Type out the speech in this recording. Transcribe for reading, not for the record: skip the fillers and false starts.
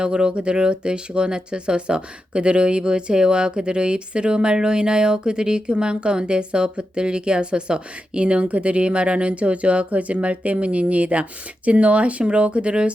으로 그들을 흩으시고 낮추소서. 그들의 입의 죄와 그들의 입술의 말로 인하여 그들이 교만 가운데서 붙들리게 하소서. 이는 그들이 말하는 저주와 거짓말 때문이니이다. 진노하심으로 그들을